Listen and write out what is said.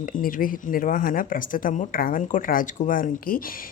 నిర్వహణ ప్రస్తుతము ట్రావెన్కోర్ రాజకుమారునికి.